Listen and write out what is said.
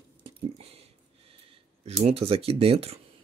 Juntas aqui dentro.